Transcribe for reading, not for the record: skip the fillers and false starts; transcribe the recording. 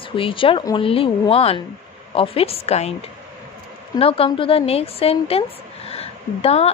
Which are only one of its kind. Now come to the next sentence. The